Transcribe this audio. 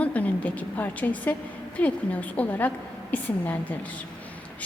Önündeki parça ise precuneus olarak isimlendirilir.